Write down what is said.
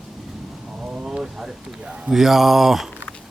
잘했어, 야. 이야.